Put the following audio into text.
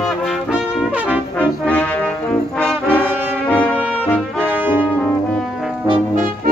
(no speech)